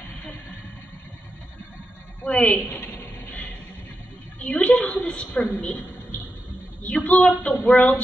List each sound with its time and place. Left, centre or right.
2.2 s a woman's voice: left
4.4 s a woman's voice: left
6.8 s a woman's voice: left